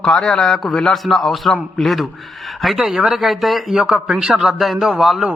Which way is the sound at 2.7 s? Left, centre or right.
Centre.